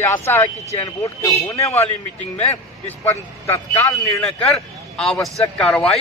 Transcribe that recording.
आशा है कि चयन बोर्ड के होने वाली मीटिंग में इस पर तत्काल निर्णय कर आवश्यक कार्रवाई।